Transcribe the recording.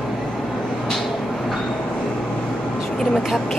Should we get him a cupcake?